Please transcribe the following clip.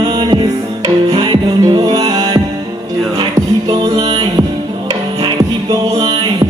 Honest, I don't know why. Yeah. I keep on lying. I keep on lying.